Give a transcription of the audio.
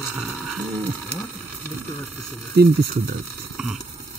3 piece করে দাও।